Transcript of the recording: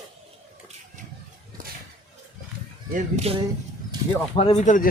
এর ভিতরে যে অফারের ভিতরে যে।